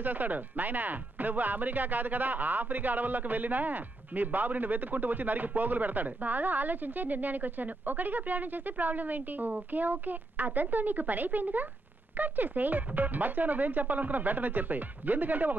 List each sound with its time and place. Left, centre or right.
0.0 s speech: right